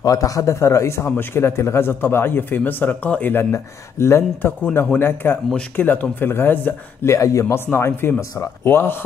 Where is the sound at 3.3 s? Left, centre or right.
Left.